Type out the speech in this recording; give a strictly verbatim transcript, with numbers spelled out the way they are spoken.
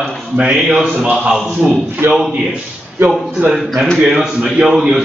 煤有什么好处、优点？用这个能源有什么优点？